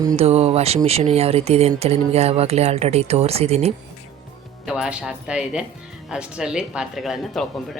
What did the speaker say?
ನಮ್ಮದು washing machine ಯಾವ ರೀತಿ ಇದೆ ಅಂತೇಳಿ ನಿಮಗೆ ಆವಾಗಲೇ ಆಲ್ರೆಡಿ ತೋರಿಸಿದ್ದೀನಿ. ವಾಶ್ ಆಗ್ತಾ ಇದೆ. ಅಷ್ಟರಲ್ಲಿ ಪಾತ್ರೆಗಳನ್ನು ತೊಳ್ಕೊಂಬಿಡೋಣ.